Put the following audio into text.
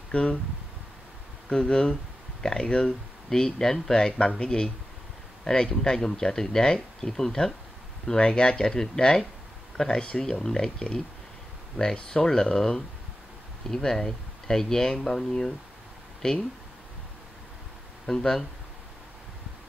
Cư, cư gư, cại gư, đi đến về bằng cái gì? Ở đây chúng ta dùng trợ từ đế chỉ phương thức. Ngoài ra trợ từ đế có thể sử dụng để chỉ về số lượng, chỉ về thời gian bao nhiêu tiếng, vân vân.